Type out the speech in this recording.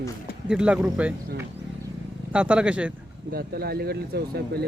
1.5 लाख रुपये. दाताला कसे आहेत? दाताला अलीकडले चौसा, पहिले.